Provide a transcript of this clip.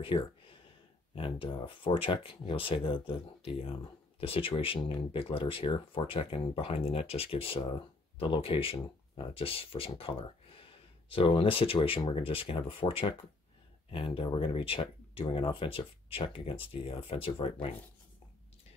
Here. And forecheck, you'll say the situation in big letters here. Forecheck and behind the net just gives the location just for some color. So in this situation, we're just going to have a forecheck, and we're going to be doing an offensive check against the offensive right wing.